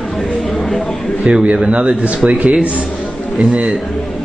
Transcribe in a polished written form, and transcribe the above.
Here we have another display case. In it,